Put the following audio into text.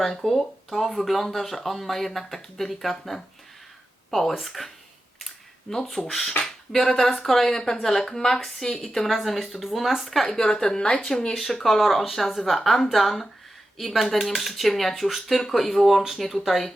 Ręku to wygląda, że on ma jednak taki delikatny połysk. No cóż. Biorę teraz kolejny pędzelek Maxi i tym razem jest to 12 i biorę ten najciemniejszy kolor, on się nazywa Undone i będę nim przyciemniać już tylko i wyłącznie tutaj.